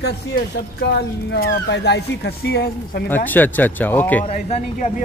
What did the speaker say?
खस्सी है सबका, पैदाइशी खस्सी है समीर भाई। अच्छा, ओके। और ऐसा नहीं कि अभी।